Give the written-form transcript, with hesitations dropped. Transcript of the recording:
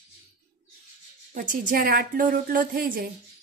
પછી જ્યારે આટલો રોટલો થઈ જાય.